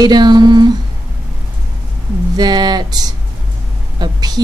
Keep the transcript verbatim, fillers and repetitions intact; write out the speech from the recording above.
Item that appears.